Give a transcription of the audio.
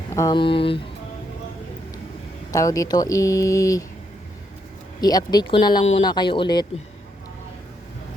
Tawag dito, i-update ko na lang muna kayo ulit.